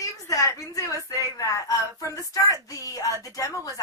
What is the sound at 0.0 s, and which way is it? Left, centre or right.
Speech, left.